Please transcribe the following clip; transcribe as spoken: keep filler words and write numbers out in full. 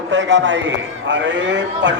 होतंय का नाही? अरे.